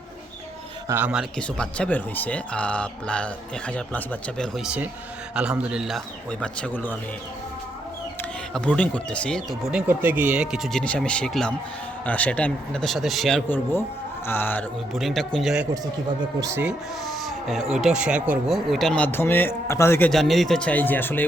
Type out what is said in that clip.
আমার কিছু বাচ্চা বের হয়েছে, 1000 প্লাস বাচ্চা বের হয়েছে আলহামদুলিল্লাহ। ওই বাচ্চাগুলো আমি ব্রুডিং করতেছি। তো ব্রুডিং করতে গিয়ে কিছু জিনিস আমি শিখলাম, সেটা আমি আপনাদের সাথে শেয়ার করব। আর ওই ব্রুডিংটা কোন জায়গায় করছি, কীভাবে করছি, ওইটাও শেয়ার করব। ওইটার মাধ্যমে আপনাদেরকে জানিয়ে দিতে চাই যে আসলে।